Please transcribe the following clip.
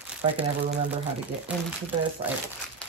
If I can ever remember how to get into this, I